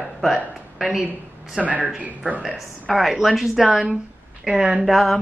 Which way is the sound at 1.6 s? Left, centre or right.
Right.